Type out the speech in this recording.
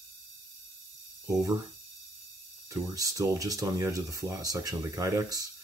Over to we're still just on the edge of the flat section of the Kydex.